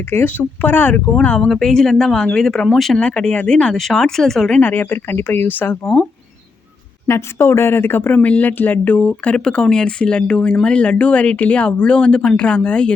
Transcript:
சூப்பராக இருக்கும். நான் அவங்க பேஜ்லேருந்து தான் வாங்குவேன். இது ப்ரமோஷன்லாம் கிடையாது. நான் அதை ஷார்ட்ஸில் சொல்கிறேன், நிறையா பேர் கண்டிப்பாக யூஸ் ஆகும். நட்ஸ் பவுடர், அதுக்கப்புறம் மில்லட் லட்டு, கருப்பு கவுனி அரிசி லட்டு, இந்த மாதிரி லட்டு வெரைட்டிலேயே அவ்வளோ வந்து பண்ணுறாங்க.